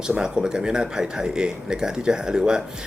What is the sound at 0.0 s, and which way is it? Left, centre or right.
Speech, centre.